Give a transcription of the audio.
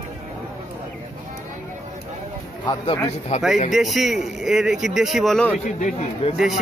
ভাই দেশি, এর কি দেশি বলো? দেশি।